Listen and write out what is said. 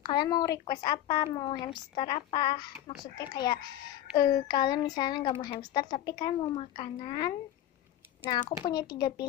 Kalian mau request apa, mau hamster apa? Maksudnya kayak kalian misalnya nggak mau hamster tapi kalian mau makanan. Nah, aku punya tiga pilihan.